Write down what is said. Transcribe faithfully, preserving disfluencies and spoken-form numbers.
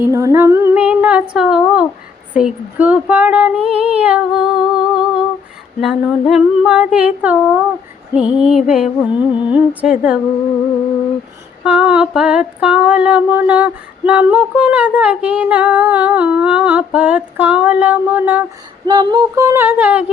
నిన్ను నమ్మినచో సిగ్గుపడనీయవు, నన్ను నెమ్మదితో నీవే ఉంచెదవు. ఆపత్కాలమున నమ్ముకొనదగిన, ఆపత్కాలమున నమ్ముకొనదగిన.